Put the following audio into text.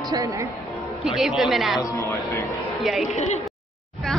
Turner. He gave them an F. Cosmo, I think. Yikes.